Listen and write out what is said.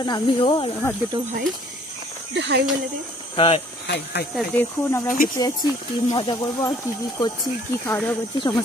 আমি ও আর আমার দুটো ভাই। হাই বলে দে। High high high. তা দেখুন আমরা ঘুরতে যাচ্ছি, কি মজা করবো আর কি কি করছি, কি খাওয়া দাওয়া করছি সমস্ত।